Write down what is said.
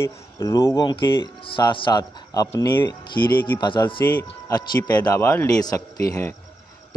रोगों के साथ साथ अपने खीरे की फसल से अच्छी पैदावार ले सकते हैं।